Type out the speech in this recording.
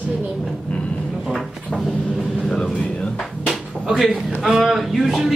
No problem. That away, yeah. Okay, usually.